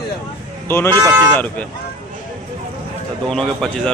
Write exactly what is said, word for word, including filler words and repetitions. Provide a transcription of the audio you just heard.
दोनों की पच्चीस हज़ार रुपये। तो दोनों के पच्चीस हज़ार।